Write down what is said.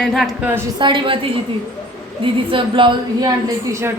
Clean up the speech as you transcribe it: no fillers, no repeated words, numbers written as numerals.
नाटकं अशी साडी बातीची ती दीदीचं ब्लाऊज हे आणलंय, टी शर्ट.